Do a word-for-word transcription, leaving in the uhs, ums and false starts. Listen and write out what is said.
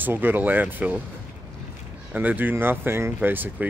All go to landfill, and they do nothing basically.